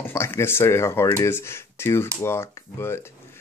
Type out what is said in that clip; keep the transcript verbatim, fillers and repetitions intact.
like necessarily how hard it is to lock, but.